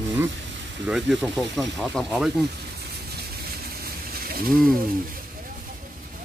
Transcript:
Die Leute hier vom Kaufland hart am Arbeiten.